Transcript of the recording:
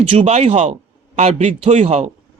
যুবাই হও আর বৃদ্ধই হও।